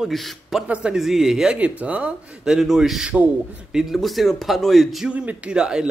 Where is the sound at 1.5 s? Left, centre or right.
Right.